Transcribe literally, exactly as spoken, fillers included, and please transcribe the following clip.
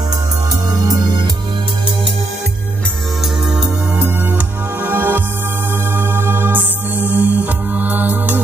Rừng hoa.